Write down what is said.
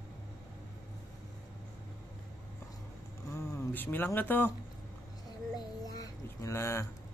Bismillah nggak tuh? Bismillah. Bismillah.